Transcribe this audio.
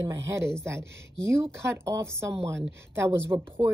In my head is that you cut off someone that was reported.